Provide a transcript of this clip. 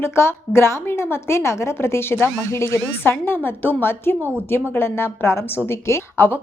ಮೂಲಕ ಗ್ರಾಮೀಣ ಮತ್ತೆ ನಗರ ಪ್ರದೇಶದ ಮಹಿಳೆಯರು ಸಣ್ಣ ಮತ್ತು ಮಧ್ಯಮ ಉದ್ಯಮಗಳನ್ನ ಪ್ರಾರಂಭಿಸೋದಕ್ಕೆ.